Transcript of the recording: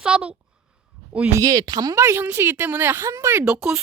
쏴도 이게 단발 형식이기 때문에 한 발 넣고.